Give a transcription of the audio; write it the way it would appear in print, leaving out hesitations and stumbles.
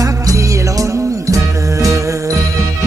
รักที่ล้นเอ่อ